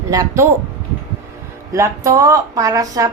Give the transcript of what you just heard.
Lato. Lato para sa